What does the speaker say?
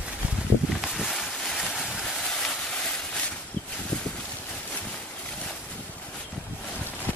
(no speech)